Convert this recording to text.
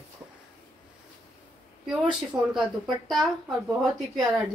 Pure chiffon का दुपट्टा और बहुत ही प्यारा।